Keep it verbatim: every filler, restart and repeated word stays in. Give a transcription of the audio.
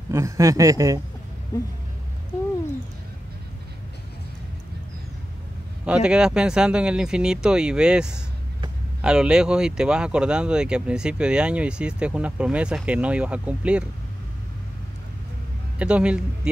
Cuando te quedas pensando en el infinito y ves a lo lejos y te vas acordando de que a principio de año hiciste unas promesas que no ibas a cumplir. El dos mil.